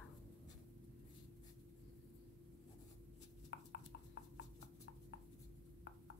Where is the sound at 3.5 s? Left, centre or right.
Left.